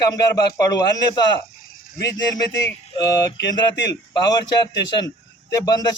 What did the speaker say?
कामगार भाग पाडू, अन्यथा वीज निर्मिती केंद्रातील power charge station ते बंद.